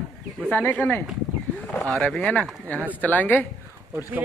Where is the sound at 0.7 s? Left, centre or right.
Left.